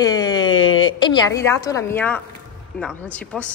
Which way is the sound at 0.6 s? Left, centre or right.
Left.